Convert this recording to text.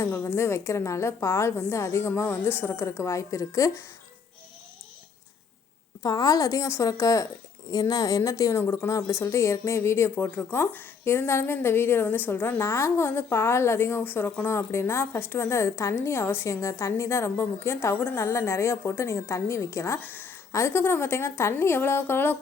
வந்து வைக்கிறனால பால் வந்து அதிகமாக வந்து சுரக்கிறதுக்கு வாய்ப்பு இருக்குது. பால் அதிகம் சுரக்க என்ன என்ன தீவனம் கொடுக்கணும் அப்படி சொல்லிட்டு ஏற்கனவே வீடியோ போட்டிருக்கோம். இருந்தாலுமே இந்த வீடியோவில் வந்து சொல்கிறோம். நாங்கள் வந்து பால் அதிகம் சுரக்கணும் அப்படின்னா ஃபஸ்ட்டு வந்து அது தண்ணி அவசியங்க. தண்ணி தான் ரொம்ப முக்கியம். தவிடு நல்லா நிறையா போட்டு நீங்கள் தண்ணி வைக்கலாம். அதுக்கப்புறம் பார்த்திங்கன்னா தண்ணி எவ்வளோக்கு எவ்வளோ.